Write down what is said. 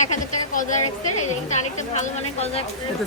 1000 টাকা কজারেক্সের। এটা আরেকটা ভালো মানের কজারেক্স।